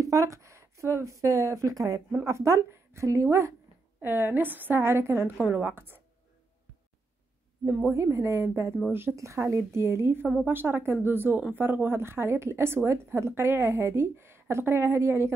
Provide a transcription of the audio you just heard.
الفرق في الكريب. من الأفضل خليوه نصف ساعة الا كان عندكم الوقت. المهم هنايا من بعد ما وجدت الخليط ديالي فمباشره كندوزو نفرغوا هذا الخليط الأسود في هذه القريعه هذه. هذه القريعه هذه يعني.